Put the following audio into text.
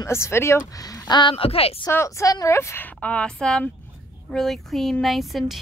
This video. Okay, so sunroof, awesome. Really clean, nice interior.